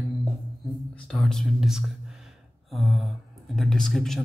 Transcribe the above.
Starts with the description.